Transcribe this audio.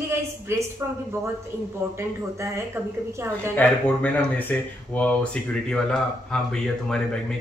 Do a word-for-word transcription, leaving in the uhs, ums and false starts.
Guys breast pump भी बहुत important होता है। कभी कभी क्या होता है ना, एयरपोर्ट में ना मेरे से वो सिक्योरिटी वाला, हाँ भैया तुम्हारे बैग में।